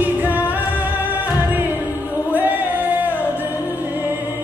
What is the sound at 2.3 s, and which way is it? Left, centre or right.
Music, right.